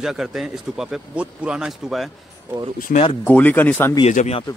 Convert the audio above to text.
पूजा करते हैं स्तूपा पे, बहुत पुराना स्तूपा है और उसमें यार गोली का निशान भी है। जब यहाँ पे।